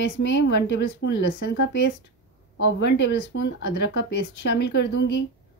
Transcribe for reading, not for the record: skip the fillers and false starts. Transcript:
इसमें 1 टेबलस्पून लहसुन का पेस्ट और 1 टेबलस्पून अदरक का पेस्ट शामिल कर दूंगी।